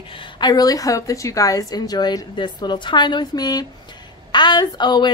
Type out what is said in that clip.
I really hope that you guys enjoyed this little time with me. As always,